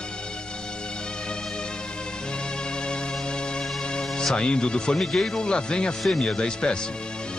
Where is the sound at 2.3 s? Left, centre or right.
Left.